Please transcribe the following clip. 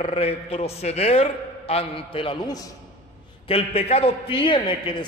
Retroceder ante la luz, que el pecado tiene que